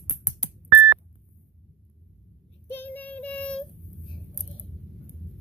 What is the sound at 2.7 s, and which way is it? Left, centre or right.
Child singing, centre.